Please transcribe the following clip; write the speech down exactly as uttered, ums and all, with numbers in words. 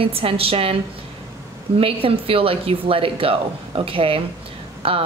Tension, make them feel like you've let it go, okay? Um,